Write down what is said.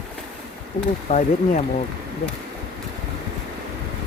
โอ้ ปลายเบ็ดแง้มออกเด้อ